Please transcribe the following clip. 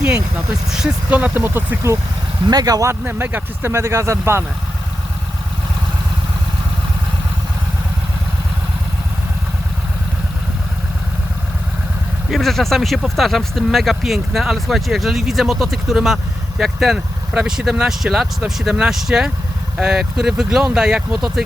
Piękna. To jest wszystko na tym motocyklu mega ładne, mega czyste, mega zadbane. Wiem, że czasami się powtarzam z tym mega piękne, ale słuchajcie, jeżeli widzę motocykl, który ma jak ten prawie 17 lat, czy tam 17, który wygląda jak motocykl.